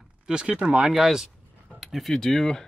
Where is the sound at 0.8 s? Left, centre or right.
Centre.